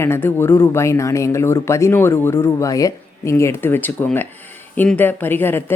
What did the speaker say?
ஆனது 1 ரூபாய் நாணயங்கள் ஒரு 11 1 ரூபாயை நீங்கள் எடுத்து வச்சுக்கோங்க. இந்த பரிகாரத்தை.